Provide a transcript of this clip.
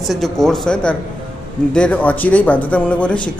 যে কোর্স হয় তাদের অচিরেই বাধ্যতামূলক করে শিক্ষা।